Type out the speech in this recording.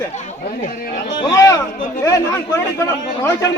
ಏ, ನಾನ್ ಕೊರಡಿ.